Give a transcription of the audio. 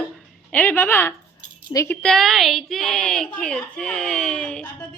এরে বাবা, দেখি তা, এই যে খেয়েছে।